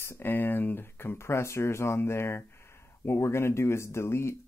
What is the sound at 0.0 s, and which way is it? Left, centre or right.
Speech, left.